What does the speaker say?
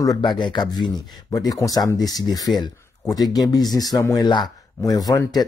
Lòt bagay k ap vini. But e konsa m deside fè l. Kote gen biznis lan mwen la, mwen vann tèt.